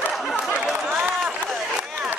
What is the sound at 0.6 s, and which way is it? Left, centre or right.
Chatter, right.